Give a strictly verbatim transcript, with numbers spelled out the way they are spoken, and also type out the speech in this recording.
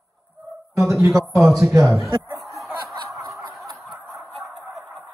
Not that you've got far to go.